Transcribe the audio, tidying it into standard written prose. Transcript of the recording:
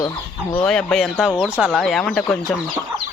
ఓ అబ్బాయి ఎంత ఓడ్సాలా ఏమంటే కొంచెం.